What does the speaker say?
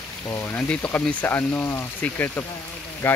Oh, nandito kami sa ano, Secret of